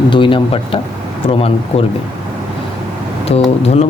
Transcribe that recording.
2 নাম্বারটা প্রমাণ করবে। তো ধন্যবাদ।